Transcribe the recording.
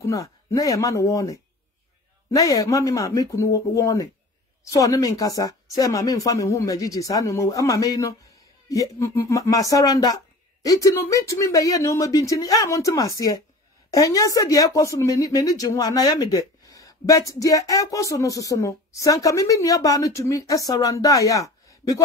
Kunu a na yɛ ma no wɔne na yɛ ma me kunu wɔne sɛ ɔne me nkasa sɛ ma me mfa me ho mmɛgyegye saa nneɛma ama me no ma surrender. Nti no mentumi mbɛyɛ nneɛma bi nti no ɛyɛ mo ntem aseɛ. Ɛnyɛ sɛ deɛ ɛkɔ so no m'ani gye ho anaa ɛyɛ me dɛ, but deɛ ɛkɔ so no soso no, sɛ nka me nua baa no tumi surrender yɛ a.